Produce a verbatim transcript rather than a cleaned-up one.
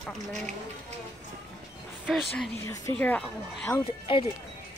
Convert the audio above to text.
On there. First, I need to figure out how to edit.